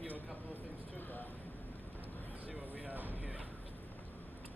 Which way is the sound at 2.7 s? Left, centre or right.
Right.